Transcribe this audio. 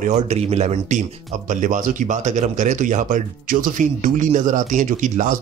Your Dream 11 team. अब बल्लेबाजों की बात अगर हम करें तो यहाँ पर जोसेफिन डूली नजर आती हैं जो कि लास्ट